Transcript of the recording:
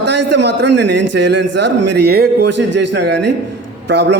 సతాయిస్తే మాత్రం నేను ఏం చేయలేను సార్. మీరు ఏ కోషిష్ చేసినా కానీ ప్రాబ్లం.